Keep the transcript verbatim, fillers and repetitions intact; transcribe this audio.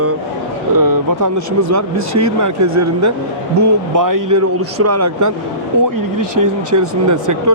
e, vatandaşımız var. Biz şehir merkezlerinde bu bayileri oluşturaraktan o ilgili şehrin içerisinde sektör